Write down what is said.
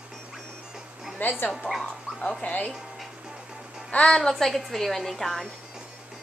Mesobot. Okay. And looks like it's video ending time.